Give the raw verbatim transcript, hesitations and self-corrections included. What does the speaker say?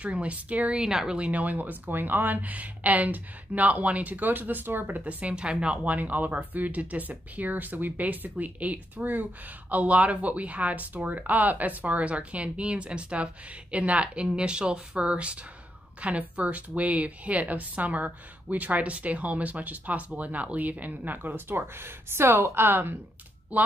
Extremely scary, not really knowing what was going on and not wanting to go to the store, but at the same time not wanting all of our food to disappear. So we basically ate through a lot of what we had stored up as far as our canned beans and stuff in that initial first kind of first wave hit of summer. We tried to stay home as much as possible and not leave and not go to the store. So, um, long